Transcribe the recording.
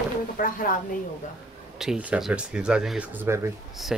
कपड़ा खराब नहीं होगा। ठीक है। सेपरेट स्लीव्स आ जाएंगे इसके जुबैर भाई। सही।